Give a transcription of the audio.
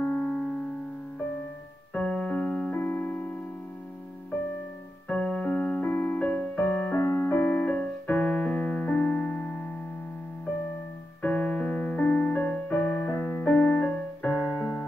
(no speech)